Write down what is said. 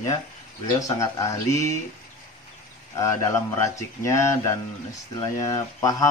Beliau sangat ahli dalam meraciknya dan istilahnya paham.